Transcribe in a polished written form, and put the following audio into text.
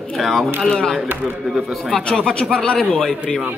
Cioè ha unito Allora, le due personalità. Faccio parlare voi prima.